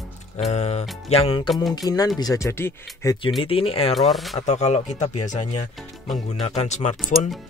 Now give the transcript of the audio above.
Yang kemungkinan bisa jadi head unit ini error, atau kalau kita biasanya menggunakan smartphone.